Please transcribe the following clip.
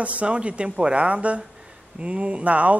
De temporada na